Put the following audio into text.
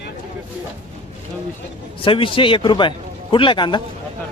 2601 रुपये. कुठला आहे कांदा?